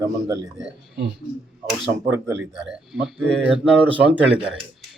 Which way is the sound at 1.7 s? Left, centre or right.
Centre.